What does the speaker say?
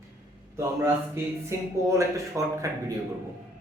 তো আমরা আজকে সিম্পল একটা শর্টকাট ভিডিও করব।